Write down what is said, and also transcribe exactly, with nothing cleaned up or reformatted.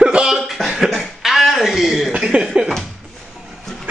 Fuck out of here.